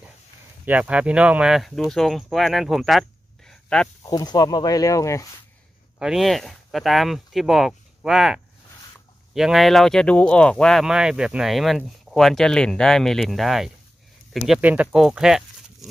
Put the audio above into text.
อยากพาพี่น้องมาดูทรงเพราะว่านั่นผมตัดคุมฟอร์มเอาไว้แล้วไง คราวนี้ก็ตามที่บอกว่า ยังไงเราจะดูออกว่าไม้แบบไหนมันควรจะเล่นได้ไม่เล่นได้ ถึงจะเป็นตะโกแคระ